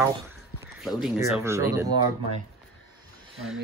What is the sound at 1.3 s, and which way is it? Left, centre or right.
Speech, centre.